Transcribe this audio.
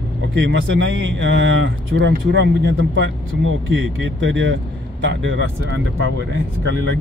Okey, masa naik curam-curam punya tempat semua okey. Kereta dia tak ada rasa underpowered eh. Sekali lagi.